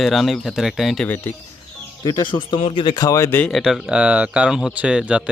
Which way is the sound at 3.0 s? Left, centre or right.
Left.